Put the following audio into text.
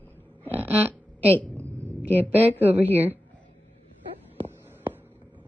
Hey, get back over here.